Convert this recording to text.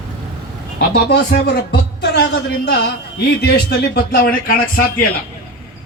ಆ ಬಾಬಾ ಸಾಹೇಬರ ಭಕ್ತರಾಗೋದ್ರಿಂದ ಈ ದೇಶದಲ್ಲಿ ಬದಲಾವಣೆ ಕಾಣಕ್ ಸಾಧ್ಯ ಇಲ್ಲ.